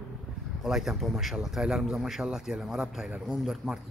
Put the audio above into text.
Kolay tempo maşallah. Taylarımıza maşallah diyelim. Arap tayları 14 Mart.